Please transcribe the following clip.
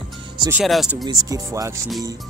So shout outs to Wizkid for actually